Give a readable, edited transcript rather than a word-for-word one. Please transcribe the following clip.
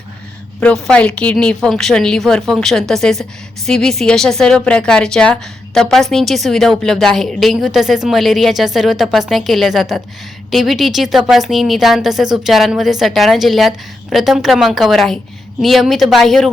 Profile, kidney function, liver function तसेच CBC अशा सर्व प्रकारच्या तपासणींची सुविधा उपलब्ध आहे. डेंग्यू तसेच मलेरियाच्या सर्व तपासण्या केल्या जातात. TBटीची तपासणी, निदान तसेच उपचारांमध्ये सटाणा जिल्ह्यात प्रथम क्रमांकावर आहे. नियमित बाह्य.